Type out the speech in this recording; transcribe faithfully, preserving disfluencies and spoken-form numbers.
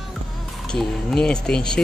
Okay, ni extension.